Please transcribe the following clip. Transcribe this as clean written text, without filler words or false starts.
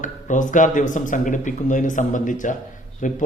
റോസ്ഗാർ ദിവസം സംഘടിപ്പിക്കുന്നതിന് സംബന്ധിച്ച.